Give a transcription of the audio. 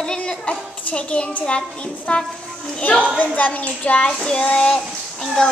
A ticket into that green spot, and it opens up and you drive through it and go.